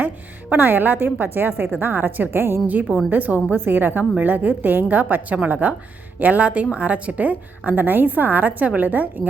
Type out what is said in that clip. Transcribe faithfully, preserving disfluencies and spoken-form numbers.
இப்போ நான் எல்லாத்தையும் பச்சையாக சேர்த்து தான் அரைச்சிருக்கேன். இஞ்சி, பூண்டு, சோம்பு, சீரகம், மிளகு, தேங்காய், பச்சை மிளகா எல்லாத்தையும் அரைச்சிட்டு அந்த நைஸாக அரைச்ச விழுதை இங்கே.